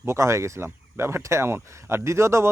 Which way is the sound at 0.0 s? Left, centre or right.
Right.